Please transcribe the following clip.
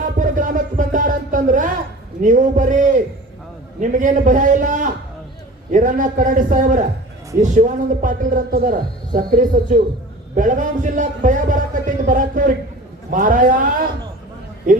ಗ್ರಾಮಕ್ಕೆ ಬಂದಾರ ಅಂತಂದ್ರ ನೀವು ಬರೀ, ನಿಮಗೇನು ಭಯ ಇಲ್ಲ. ಈರಣ್ಣ ಕಡಾಡಿ ಸಾಹೇಬರ, ಈ ಶಿವಾನಂದ ಪಾಟೀಲ್ ಅಂತದಾರ ಸಕ್ರಿ ಸಚಿವರು, ಬೆಳಗಾವಿ ಜಿಲ್ಲಾ ಭಯ ಬರಾಕತ್ತೈತಿ ಬರಾಕ್ನವ್ರಿಗೆ ಮಾರಾಯ.